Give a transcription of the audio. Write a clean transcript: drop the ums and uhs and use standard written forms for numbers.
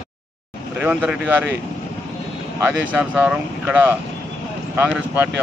రేవంత్ రెడ్డి గారి ఆదేశానుసారం ఇక్కడ కాంగ్రెస్ పార్టీ.